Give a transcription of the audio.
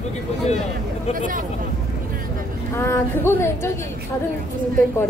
아, 그거는 저기 다른 분들 거래.